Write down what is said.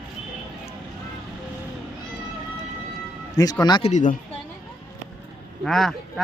હિંચકો નાખી દીધો. હા.